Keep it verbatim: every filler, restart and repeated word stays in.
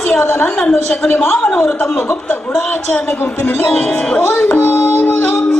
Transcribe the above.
ಆದ ನನ್ನನ್ನು ಶಕುನಿ ಮಾಮನವರು ತಮ್ಮ ಗುಪ್ತ ಗೂಢಾಚರಣೆ ಗುಂಪಿನಲ್ಲಿ ಸೇರಿಸಿಕೊಂಡರು. ಅಯ್ಯೋ.